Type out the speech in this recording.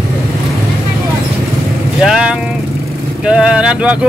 Yang ke Randuagung.